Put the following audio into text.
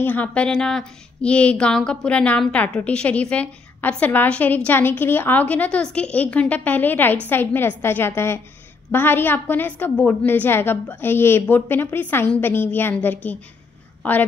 यहाँ पर है ना, ये गांव का पूरा नाम टाटोटी शरीफ है। आप सरवार शरीफ जाने के लिए आओगे ना तो उसके 1 घंटा पहले राइट साइड में रास्ता जाता है। बाहर ही आपको ना इसका बोर्ड मिल जाएगा। ये बोर्ड पे ना पूरी साइन बनी हुई है अंदर की। और।